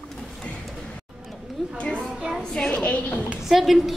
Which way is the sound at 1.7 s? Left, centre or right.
Centre.